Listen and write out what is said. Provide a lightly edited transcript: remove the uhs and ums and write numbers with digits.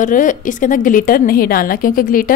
और इसके अंदर ग्लिटर नहीं डालना, क्योंकि ग्लिटर